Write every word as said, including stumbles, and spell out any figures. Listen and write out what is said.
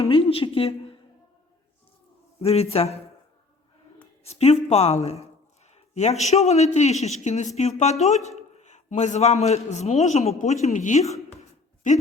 Промінчики, дивіться, співпали. Якщо вони трішечки не співпадуть, ми з вами зможемо потім їх.